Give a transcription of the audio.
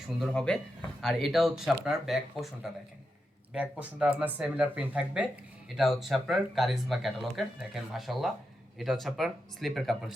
সুন্দর হবে। আর এটা হচ্ছে আপনার ব্যাক পোর্শনটা দেখেন, ব্যাক পোর্শনটা আপনার সিমিলার প্রিন্ট থাকবে। এটা হচ্ছে আপনার কারিজমা ক্যাটালগের, দেখেন মাশাআল্লাহ। এটা হচ্ছে আপনার স্লিপের কাপড়।